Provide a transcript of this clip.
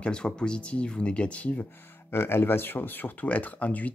Qu'elle soit positive ou négative, elle va surtout être induite.